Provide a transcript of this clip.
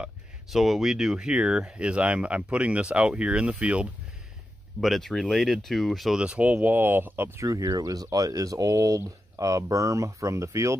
So what we do here is I'm putting this out here in the field, but it's related to, so this whole wall up through here, it was is old berm from the field.